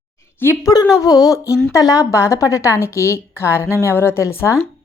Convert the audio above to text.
ఇప్పుడు నువ్వు ఇంతలా బాధపడటానికి కారణం ఎవరో తెలుసా?